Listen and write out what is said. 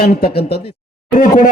ಅನ್ನತಕ್ಕಂಥದ್ದು. ಕೂಡ.